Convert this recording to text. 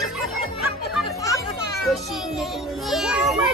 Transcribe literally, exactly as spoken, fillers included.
Was she